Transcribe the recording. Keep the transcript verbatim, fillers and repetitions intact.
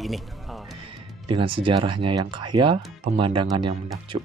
Ini. Dengan sejarahnya yang kaya, pemandangan yang menakjubkan.